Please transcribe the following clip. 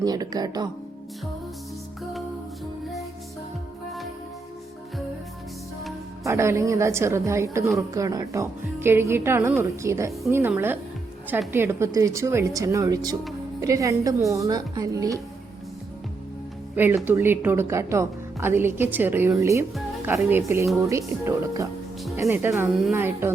എടുക്കാം കേട്ടോ. പടവലങ്ങ ഇതാ ചെറുതായിട്ട് നുറുക്കുകയാണ് കേട്ടോ. കഴുകിയിട്ടാണ് നുറുക്കിയത്. ഇനി നമ്മൾ ചട്ടി അടുപ്പത്ത് വെച്ചു, വെളിച്ചെണ്ണ ഒഴിച്ചു. ഒരു 2-3 അല്ലി വെളുത്തുള്ളി ഇട്ട് കൊടുക്കുക കേട്ടോ. അതിലേക്ക് ചെറിയുള്ളിയും കറിവേപ്പിലയും കൂടി ഇട്ട് കൊടുക്കുക. എന്നിട്ട് നന്നായിട്ട്.